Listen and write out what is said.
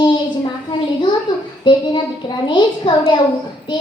જ માખણ લીધું હતું તે તેના દીકરાને જ ખવડાવ્યું. તે.